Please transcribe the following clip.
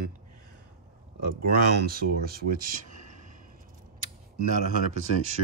A ground source, which not 100% sure.